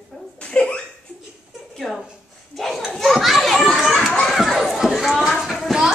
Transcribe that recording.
Go.